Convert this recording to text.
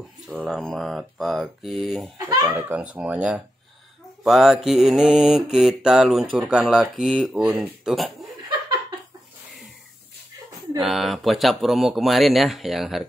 Selamat pagi rekan-rekan semuanya. Pagi ini kita luncurkan lagi untuk bocap promo kemarin ya, yang harga.